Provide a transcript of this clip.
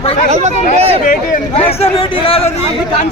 రహస్య భేటీ కాదది.